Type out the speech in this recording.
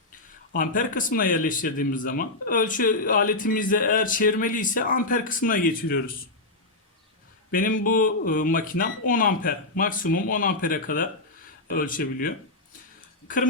Amper kısmına yerleştirdiğimiz zaman ölçü aletimizde eğer çevirmeli ise amper kısmına getiriyoruz. Benim bu makinem 10 amper, maksimum 10 ampere kadar ölçebiliyor. Kırmızı